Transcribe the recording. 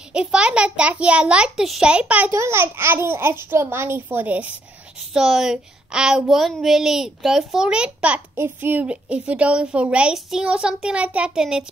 If I like that, yeah, I like the shape. I don't like adding extra money for this, so I won't really go for it. But if you're going for racing or something like that, then it's